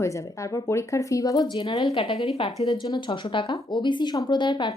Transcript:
হয়ে যাবে। তারপর পরীক্ষার ফি বাবদ জেনারেল ক্যাটাগরি প্রার্থীদের জন্য 600 টাকা, ওবিসি সম্প্রদায়ের।